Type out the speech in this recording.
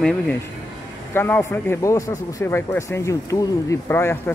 Mesmo, gente. Canal Frank Rebouças, você vai conhecendo de tudo de praia.